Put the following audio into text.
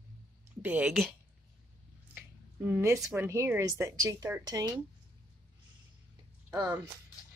Big. And this one here is that G13.